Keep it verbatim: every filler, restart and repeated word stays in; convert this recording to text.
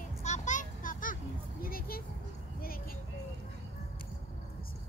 पापा पापा ये देखें, ये देखें।